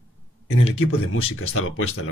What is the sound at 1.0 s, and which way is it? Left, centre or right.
Speech, left.